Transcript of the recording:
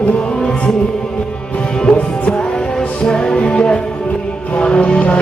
รู้ที ว่าสุดท้ายแล้วฉันยังมีความหมาย